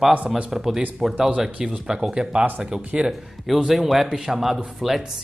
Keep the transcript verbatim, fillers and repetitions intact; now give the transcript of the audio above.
Pasta, mas para poder exportar os arquivos para qualquer pasta que eu queira, eu usei um app chamado Flatseal.